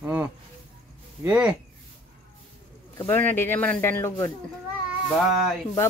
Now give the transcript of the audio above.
Oh. Sige. Kabalo na di naman ang danlugod. Bye. Bye.